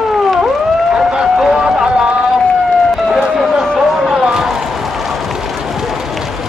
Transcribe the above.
Desertorenalarm! Hier ist Desertorenalarm!